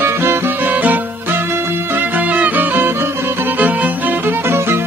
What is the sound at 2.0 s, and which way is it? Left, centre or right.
Music, right.